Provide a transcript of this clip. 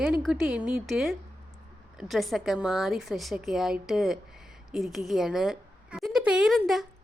കുട്ടി എണ്ണീറ്റ് ഡ്രസ്സൊക്കെ മാറി ഫ്രഷൊക്കെ ആയിട്ട് ഇരിക്കുകയാണ്. ഇതിന്റെ പേരെന്താ?